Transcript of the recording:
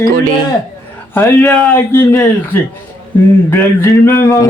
Kodi. Allah. Bendirme.